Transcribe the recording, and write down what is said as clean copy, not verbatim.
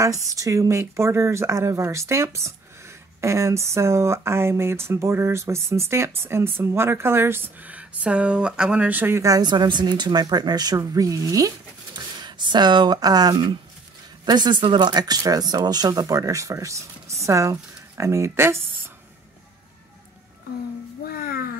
Asked to make borders out of our stamps. And so I made some borders with some stamps and some watercolors. So I wanted to show you guys what I'm sending to my partner, Cherie. So this is the little extra, so we'll show the borders first. So I made this. Oh, wow.